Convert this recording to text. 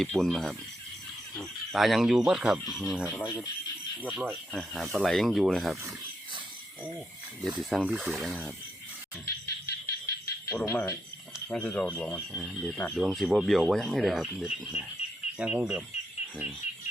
ญี่ปุ่นมาครับปลายังอยู่หมดครับนี่ครับ อะไรกันเรียบร้อย อาหารปลาไหลยังอยู่นะครับ โอ้ เดี๋ยวติดสั่งพิเศษแล้วนะครับ โอ้ลงมายังคือเก่าดวงมัน เด็ดดวงสีบัวเบี้ยวว่ายังไม่ได้ครับเด็ดนะ ยังคงเดิม เออ